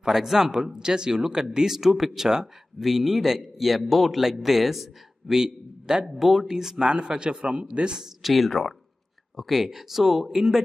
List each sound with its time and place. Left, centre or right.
0.0 s a man's voice: centre
6.9 s a man's voice: right
8.0 s a man's voice: centre
9.5 s speech: centre